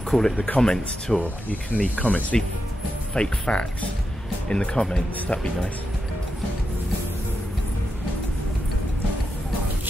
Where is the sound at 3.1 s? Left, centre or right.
Centre.